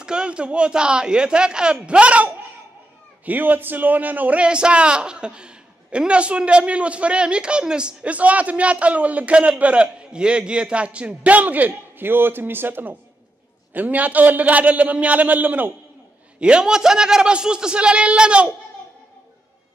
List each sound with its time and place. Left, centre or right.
0.0 s a man's voice: centre
16.3 s a man's voice: centre